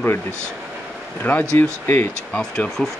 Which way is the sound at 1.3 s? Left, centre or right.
Left.